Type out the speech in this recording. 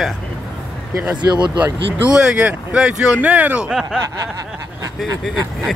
¿Qué ha sido vos tú aquí? Tú, que traicionero.